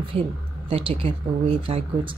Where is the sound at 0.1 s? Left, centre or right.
Right.